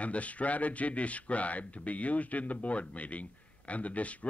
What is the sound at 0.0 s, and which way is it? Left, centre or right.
Speech, left.